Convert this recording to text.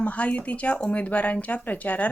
महायुतीच्या उमेदवारांच्या प्रचारार्थ.